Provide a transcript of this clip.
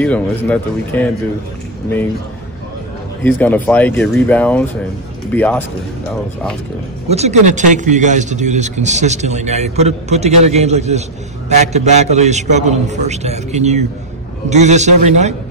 Beat him. There's nothing we can do. I mean, he's going to fight, get rebounds, and be Oscar. That was Oscar. What's it going to take for you guys to do this consistently now? You put together games like this back to back, although you struggled in the first half. Can you do this every night?